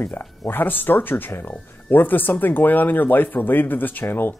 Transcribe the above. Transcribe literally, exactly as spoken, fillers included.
That, or how to start your channel, or if there's something going on in your life related to this channel,